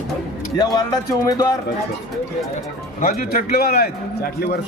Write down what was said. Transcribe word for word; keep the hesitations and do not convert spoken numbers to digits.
या वार्डाचे उमेदवार राजू चटलेवार आहेत.